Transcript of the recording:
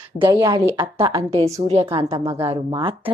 గయ్యాళి అత్త అంటే సూర్యకాంతమ్మ గారు మాత్రమే.